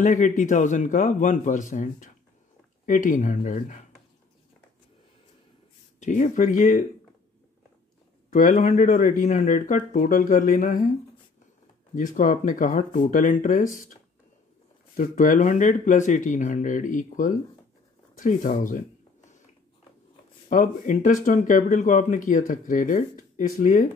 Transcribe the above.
1,80,000 का 1% 1800। ठीक है, फिर ये 1200 और 1800 का टोटल कर लेना है, जिसको आपने कहा टोटल इंटरेस्ट। तो 1200 प्लस 1800 इक्वल 3000। अब interest on capital को आपने किया था क्रेडिट, इसलिए।